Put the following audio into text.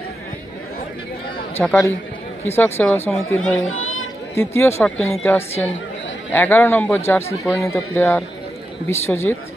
ঝাঁকারি কৃষক সেবা সমিতির হয়ে তৃতীয় শটটি নিতে আসছেন 11 নম্বর জার্সি পরিণত প্লেয়ার বিশ্বজিৎ।